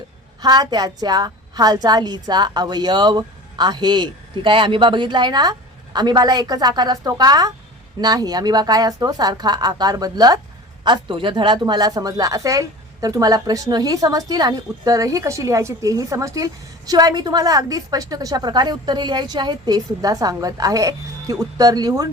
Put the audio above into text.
हा त्याच्या हालचालीचा अवयव आहे. ठीक आहे. अमिबा बघितला आहे ना? अमिबाला एकच आकार असतो का? नाही. अमिबा काय असतो? सारखा आकार बदलत असतो. जर धडा तुम्हाला समजला असेल तर तुम्हाला प्रश्नही समजतील आणि उत्तरही कशी लिहायची तेही समजतील. शिवाय मी तुम्हाला अगदी स्पष्ट कशा प्रकारे उत्तरे लिहायची आहेत ते सुद्धा सांगत आहे की उत्तर लिहून.